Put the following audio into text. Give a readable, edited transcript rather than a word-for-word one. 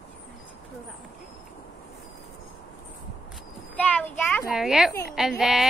There we go. There we go. And there.